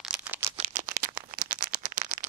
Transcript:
(no speech)